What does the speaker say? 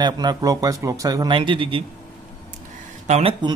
আপোনাৰ clock wise, clock wise 90 degree. তাৰমানে কোন।